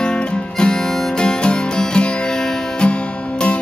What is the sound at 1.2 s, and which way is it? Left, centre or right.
Music, centre.